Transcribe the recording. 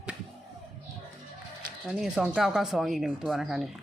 แล้วนี่2992อีกหนึ่งตัวนะคะนี่